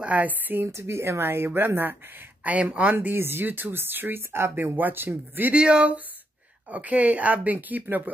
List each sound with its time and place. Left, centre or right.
0.0 s speech: right
0.7 s speech: right
2.4 s speech: right
3.2 s speech: right
5.5 s speech: centre